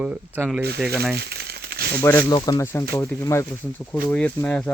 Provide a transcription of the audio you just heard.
चांगलं येते का नाही. बऱ्याच लोकांना शंका होती की मायक्रोसनचं खोडवं येत नाही असं.